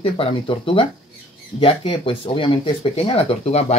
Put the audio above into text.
Para mi tortuga, ya que pues obviamente es pequeña, la tortuga va